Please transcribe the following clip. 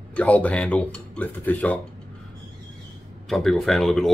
You hold the handle, lift the fish up. Some people found it a little bit